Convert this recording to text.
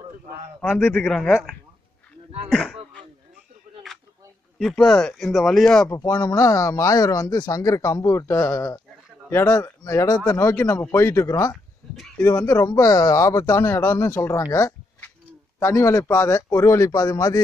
வந்துட்டு இருக்கிறாங்க. இப்போ இந்த வழியாக இப்போ போனோம்னா மாயவரம் வந்து சங்கருக்கு அம்பு விட்ட இடத்த நோக்கி நம்ம போயிட்டு இருக்கிறோம். இது வந்து ரொம்ப ஆபத்தான இடம்னு சொல்கிறாங்க. தனி வழி பாதை, ஒரு வழி பாதை மாதிரி.